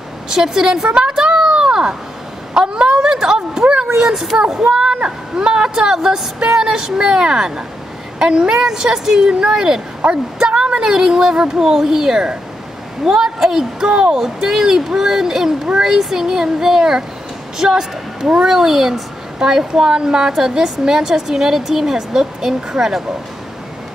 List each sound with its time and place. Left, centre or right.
0.3 s a woman's voice: centre
0.8 s speech: right
1.1 s a sound: centre
3.8 s speech: centre
4.6 s speech: right
4.9 s a woman's voice: right
14.1 s a woman's voice: centre